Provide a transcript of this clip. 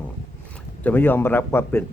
จะไม่ยอมรับความเปลี่ยน